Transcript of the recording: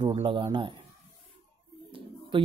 लगाना है। तो।